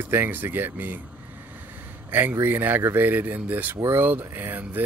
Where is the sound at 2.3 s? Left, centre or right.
Right.